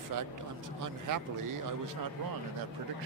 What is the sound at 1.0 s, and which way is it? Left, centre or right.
Speech, right.